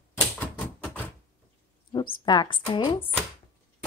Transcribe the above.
Oops, backspace.